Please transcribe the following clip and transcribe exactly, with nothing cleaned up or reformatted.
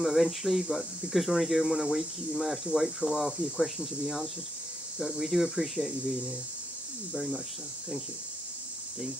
Eventually, but because we're only doing one a week, you may have to wait for a while for your question to be answered. But we do appreciate you being here, very much so. Thank you. Thank.